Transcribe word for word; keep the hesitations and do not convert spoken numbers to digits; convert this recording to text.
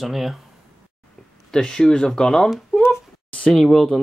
On here. The shoes have gone on. Cineworld on.